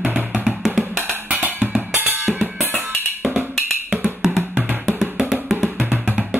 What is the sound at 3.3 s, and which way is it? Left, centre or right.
Music, centre.